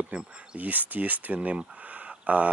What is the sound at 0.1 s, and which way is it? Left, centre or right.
Speech, right.